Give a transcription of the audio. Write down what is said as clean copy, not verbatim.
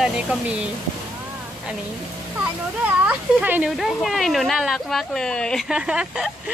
อันนี้ก็มี อันนี้ ถ่ายหนูด้วยเหรอ ถ่ายหนูด้วยไง หนูน่ารักมากเลย